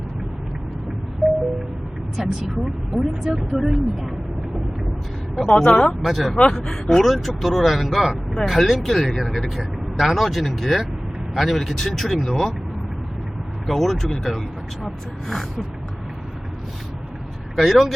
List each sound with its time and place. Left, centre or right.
1.2 s music: centre
2.1 s speech: centre
5.5 s speech: centre
6.0 s speech: centre
13.7 s speech: centre
17.6 s speech: centre